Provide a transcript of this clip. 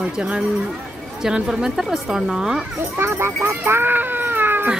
Jangan permen terus, Tono.